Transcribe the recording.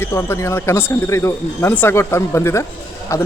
ಇತ್ತು ಅಂತ ನೀವೇನಾದ್ರು ಕನಸು ಕಂಡಿದ್ರೆ ಇದು ನನಸಾಗೋ ಟೈಮ್ ಬಂದಿದೆ. ಅದನ್ನ.